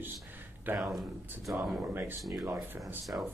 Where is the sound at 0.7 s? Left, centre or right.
Centre.